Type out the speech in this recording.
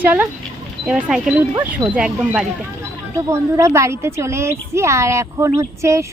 চলো এবার সাইকেলে উঠবো সোজা একদম বাড়িতে। তো বন্ধুরা বাড়িতে চলে এসেছি, আর এখন হচ্ছে